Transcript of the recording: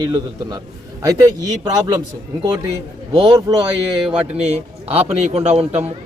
నీళ్లు వదులుతున్నారు. అయితే ఈ ప్రాబ్లమ్స్, ఇంకోటి ఓవర్ఫ్లో అయ్యే వాటిని ఆపనీయకుండా ఉండటం.